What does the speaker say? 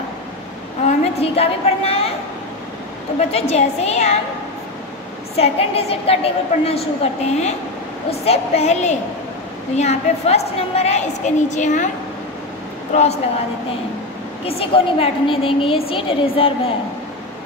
और हमें 3 का भी पढ़ना है। तो बच्चों जैसे ही हम सेकंड डिजिट का टेबल पढ़ना शुरू करते हैं उससे पहले तो यहाँ पे फर्स्ट नंबर है, इसके नीचे हम क्रॉस लगा देते हैं, किसी को नहीं बैठने देंगे, ये सीट रिजर्व है।